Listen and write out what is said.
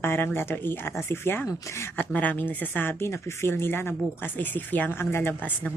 Parang letter A ata si Fyang. At maraming nagsasabi na feel nila na bukas ay si Fyang ang lalabas ng